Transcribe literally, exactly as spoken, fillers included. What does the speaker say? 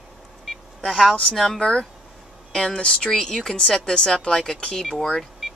The house number and the street. You can set this up like a keyboard.